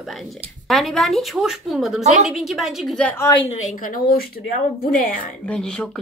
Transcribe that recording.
Bence. Yani ben hiç hoş bulmadım. Zeynep'inki bence güzel, aynı renk, hani hoş duruyor ama bu ne yani? Bence çok.